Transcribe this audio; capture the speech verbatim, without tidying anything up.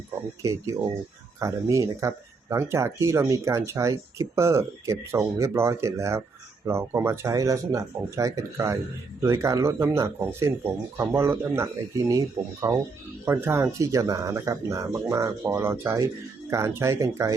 ของ เค ที โอ Academy นะครับ หลังจากที่เรามีการใช้ clipper เก็บทรงเรียบร้อยเสร็จแล้ว เราก็มาใช้ลักษณะของใช้กรรไกรโดยการลดน้ำหนักของเส้นผมคำว่าลดน้ำหนักในที่นี้ผมเขาค่อนข้างที่จะหนานะครับ หนามากๆ พอเราใช้การใช้กรรไกร